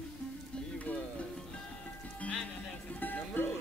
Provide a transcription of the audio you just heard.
أيوه. نمرود.